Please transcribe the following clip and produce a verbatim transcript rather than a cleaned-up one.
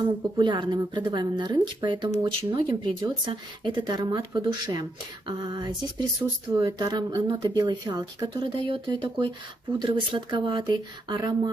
Популярным и продаваемым на рынке, поэтому очень многим придется этот аромат по душе. Здесь присутствует аром... нота белой фиалки, которая дает такой пудровый сладковатый аромат.